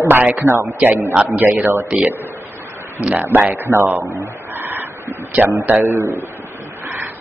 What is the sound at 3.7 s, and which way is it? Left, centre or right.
Speech, right.